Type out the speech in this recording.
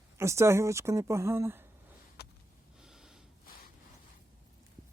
Стягувачка непогана.